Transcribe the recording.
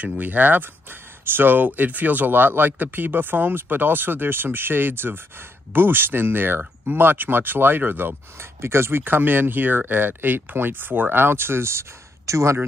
We have. So it feels a lot like the PEBA foams, but also there's some shades of Boost in there. Much, much lighter though, because we come in here at 8.4 ounces, 200.